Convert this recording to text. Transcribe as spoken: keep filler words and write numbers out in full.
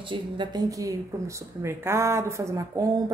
Gente ainda tem que ir pro supermercado, fazer uma compra.